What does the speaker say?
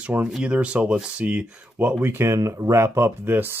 Storm either, so let's see what we can wrap up this.